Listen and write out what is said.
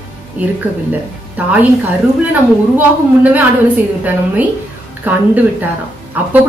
இருக்கவில்லை. தாயின் கருவுல நம்ம உருவாகும் முன்னமே ஆண்டவர் என்ன செய்து விட்டார்? நம்மை கண்டு விட்டாராம். அப்ப.